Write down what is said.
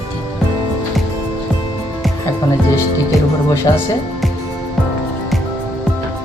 এখন এই যে স্টিকের উপর বসে আছে।